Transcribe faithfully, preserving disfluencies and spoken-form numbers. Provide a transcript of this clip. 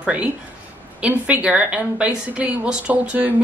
Prix in figure and basically was told to move.